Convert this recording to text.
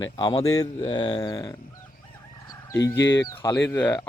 আমাদের এই যে খালের।